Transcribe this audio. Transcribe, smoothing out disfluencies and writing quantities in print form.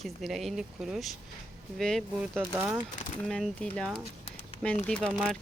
Lira 50 kuruş. Ve burada da Mendiva.